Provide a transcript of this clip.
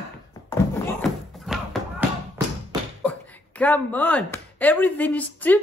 Come on, everything is too